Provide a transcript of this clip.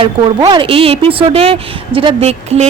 করব। আর এই এপিসোডে যেটা দেখলে।